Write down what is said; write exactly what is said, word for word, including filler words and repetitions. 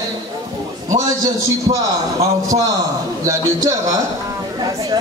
Moi, je ne suis pas enfant la lutteur, hein.